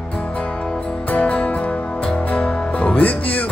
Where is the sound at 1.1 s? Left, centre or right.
Left.